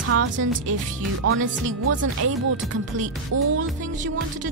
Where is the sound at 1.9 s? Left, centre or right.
Right.